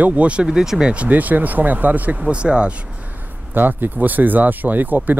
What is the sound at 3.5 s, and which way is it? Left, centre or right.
Speech, right.